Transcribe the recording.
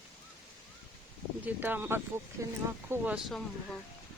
যেটা আমার পক্ষে নেওয়া খুব অসম্ভব।